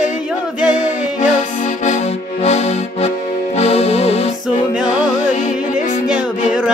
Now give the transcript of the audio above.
Vėjas, mūsų meilės nebėra.